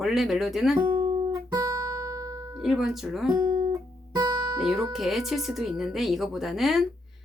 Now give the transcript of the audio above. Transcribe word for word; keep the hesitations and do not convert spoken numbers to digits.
원래 멜로디는 일 번 줄로 네, 이렇게 칠 수도 있는데 이거보다는.